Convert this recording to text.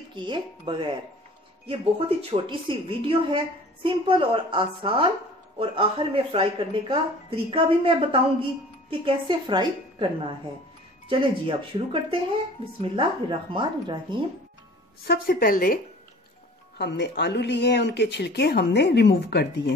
किए बगैर। ये बहुत ही छोटी सी वीडियो है, सिंपल और आसान, और आखिर में फ्राई करने का तरीका भी मैं बताऊंगी कि कैसे फ्राई करना है। चलें जी, अब शुरू करते हैं। बिस्मिल्लाहिर्रहमानिर्रहीम। सबसे पहले हमने आलू लिए हैं, उनके छिलके हमने रिमूव कर दिए।